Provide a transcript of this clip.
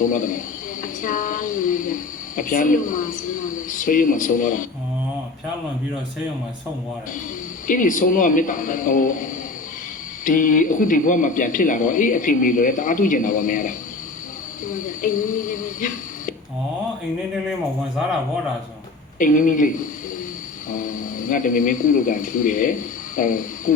ဆုံးတော့တယ်။ အဖျားလွန်ဗျ။ အဖျား ဆေးရုံမှာဆုံးတော့ဗျ။ ဆွေးရမှာဆုံးတော့တာ။ ဩဖျားလွန်ပြီးတော့ဆေးရုံမှာဆုံးသွားတယ်။ အဲ့ဒီဆုံးတော့မြတ်ဟိုဒီအခုဒီဘဝမှာပြန်ဖြစ်လာတော့အေးအဖေမေလွယ်တအားတူကျင်တာပေါ့မင်းအဲ့ဒါ။ ဒီမှာဗျအိမ်ကြီးလေးပဲဗျ။ ဩအိမ်လေးလေးလေးမှာဝင်စားတာဘောဒါဆို။ အိမ်မီမီလေးအော်ငါတမင်မင်းကုလိုကန်ထူးတယ်အဲကု။